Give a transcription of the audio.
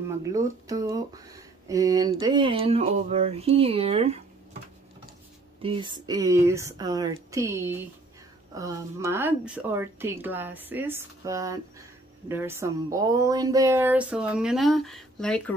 Magluto. And then over here, this is our tea mugs or tea glasses, but there's some bowl in there, so I'm gonna like